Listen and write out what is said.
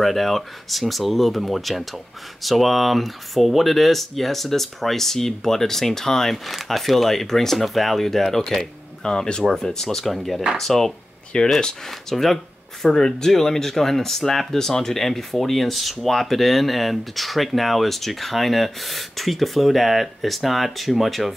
Spread out, seems a little bit more gentle. So for what it is, yes, it is pricey, but at the same time, I feel like it brings enough value that, okay, it's worth it. So let's go ahead and get it. So here it is. So without further ado, let me just go ahead and slap this onto the MP40 and swap it in. And the trick now is to kind of tweak the flow that it's not too much of